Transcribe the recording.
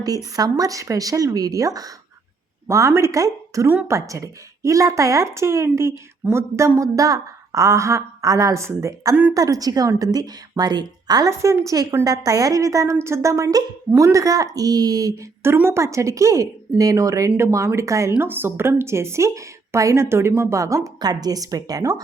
Summer special video మామిడికాయ తురుము పచ్చడి ఇలా తయారు చేయండి. ముద్ద ముద్ద ఆహా అనాల్సిందే, అంత రుచిగా ఉంటుంది. మరి ఆలస్యం చేయకుండా తయారీ విధానం చూద్దామండి. ముందుగా ఈ తురుము పచ్చడికి నేను 2 మామిడికాయలను శుభ్రం చేసి పైన తొడిమ భాగం కట్ చేసి పెట్టాను.